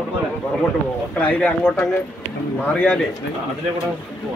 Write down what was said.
പുറകോട്ട് പോകും മക്കളെ. അതിലെ അങ്ങോട്ടങ്ങ് മാറിയാലേ. അതിലെ കൂടെ.